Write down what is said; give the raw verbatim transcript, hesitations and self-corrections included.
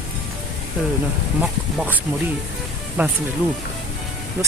เออเนอะม็อกบ็อกซ์โมดี้ บ้านสำเร็จรูป รถ